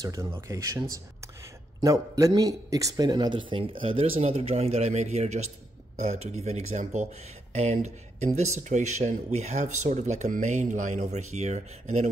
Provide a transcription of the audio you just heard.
Certain locations. Now, let me explain another thing. There is another drawing that I made here just to give an example. And in this situation, we have sort of like a main line over here, and then